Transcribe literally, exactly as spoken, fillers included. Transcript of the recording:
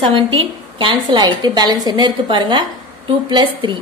Seventeen cancel ஆயிட்டு balance என்ன இருக்கு பாருங்க, two plus three.